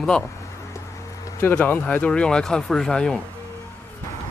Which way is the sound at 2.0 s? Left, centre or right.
Centre.